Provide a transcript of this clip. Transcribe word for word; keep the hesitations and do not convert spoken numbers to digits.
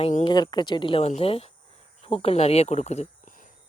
இங்கே இருக்க செடியில் வந்து பூக்கள் நிறைய கொடுக்குது.